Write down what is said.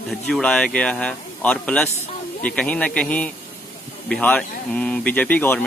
धज्जी उड़ाया गया है और प्लस ये कहीं ना कहीं बिहार बीजेपी गवर्नमेंट।